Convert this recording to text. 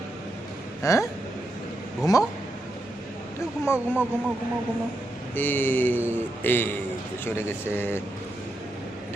হ্যাঁ, ঘুমাও, ঘুমাও ঘুমাও ঘুমাও ঘুমাও ঘুমাও। এই সরে গেছে।